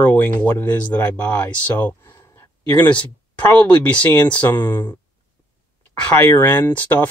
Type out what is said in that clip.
What it is that I buy. So you're going to probably be seeing some higher end stuff.